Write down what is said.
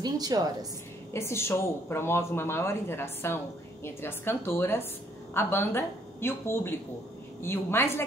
20 horas. Esse show promove uma maior interação entre as cantoras, a banda e o público. E o mais legal